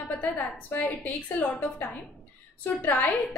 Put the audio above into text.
पड़ता है, that's why it takes a lot of time. So try.